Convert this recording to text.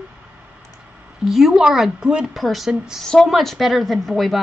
You are a good person, so much better than Boiba.